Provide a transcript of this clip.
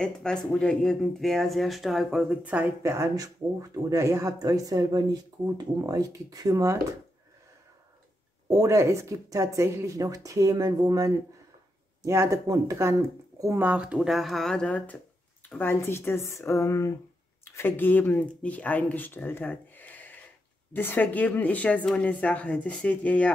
Etwas oder irgendwer sehr stark eure Zeit beansprucht oder ihr habt euch selber nicht gut um euch gekümmert. Oder es gibt tatsächlich noch Themen, wo man ja dran rummacht oder hadert, weil sich das Vergeben nicht eingestellt hat. Das Vergeben ist ja so eine Sache, das seht ihr ja.